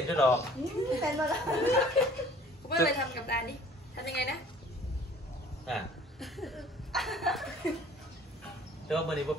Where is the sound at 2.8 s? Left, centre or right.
Left.